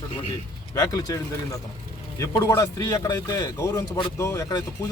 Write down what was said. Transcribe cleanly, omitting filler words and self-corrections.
వ్యాఖ్యలు చేయడం జరిగింది. అతను ఎప్పుడు కూడా స్త్రీ ఎక్కడైతే గౌరవించబడుద్దో, ఎక్కడైతే పూజ.